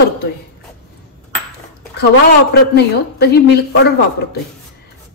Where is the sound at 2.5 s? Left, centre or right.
Left.